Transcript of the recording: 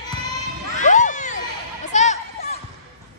Masuk.